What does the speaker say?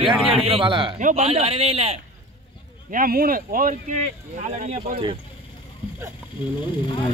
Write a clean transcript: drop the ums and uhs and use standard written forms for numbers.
வரவே இல்ல. ஏன் 3 ஓவருக்கு 4 அடிங்க போதும்.